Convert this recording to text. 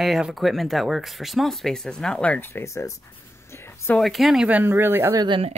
I have equipment that works for small spaces, not large spaces. So I can't even really, other than